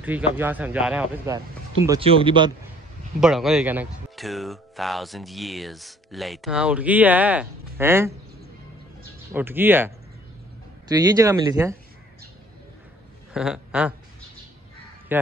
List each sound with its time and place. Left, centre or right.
0.0 s speech: centre
3.2 s speech: centre
9.3 s speech: centre
13.3 s speech: centre